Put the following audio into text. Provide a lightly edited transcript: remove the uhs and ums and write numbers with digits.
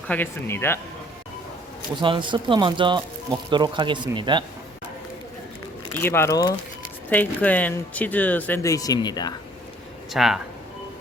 하겠습니다. 우선 스프 먼저 먹도록 하겠습니다. 이게 바로 스테이크 and 치즈 샌드위치입니다. 자,